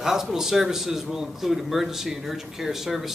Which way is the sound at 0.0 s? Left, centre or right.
Centre.